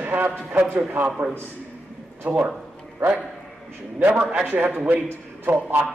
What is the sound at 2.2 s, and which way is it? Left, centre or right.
Speech, right.